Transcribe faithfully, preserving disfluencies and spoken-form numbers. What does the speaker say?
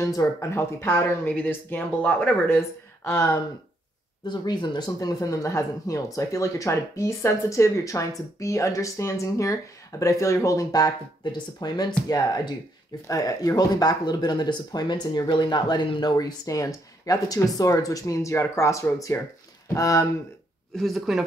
Or unhealthy pattern. Maybe they just gamble a lot, whatever it is. Um, there's a reason. There's something within them that hasn't healed. So I feel like you're trying to be sensitive. You're trying to be understanding here, but I feel you're holding back the, the disappointment. Yeah, I do. You're, uh, you're holding back a little bit on the disappointment, and you're really not letting them know where you stand. You're at the Two of Swords, which means you're at a crossroads here. Um, who's the Queen of